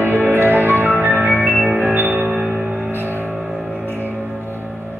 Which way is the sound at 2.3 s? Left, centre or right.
Centre.